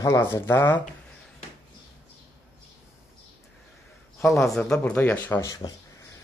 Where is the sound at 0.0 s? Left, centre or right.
Left.